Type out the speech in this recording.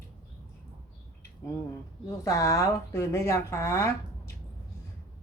ลูกสาวตื่นหรือยังคะ?